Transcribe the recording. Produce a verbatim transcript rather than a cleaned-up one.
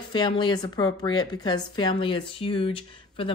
Family is appropriate because family is huge for the